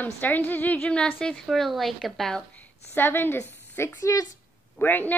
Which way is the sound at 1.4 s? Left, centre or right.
Centre.